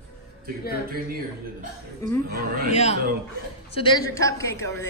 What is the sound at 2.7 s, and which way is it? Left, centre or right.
A man's voice, left.